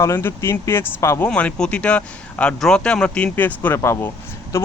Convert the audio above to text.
তাহলে কিন্তু 3 PX পাবো, মানে প্রতিটা ড্রতে আমরা 3 PX করে পাবো। তো।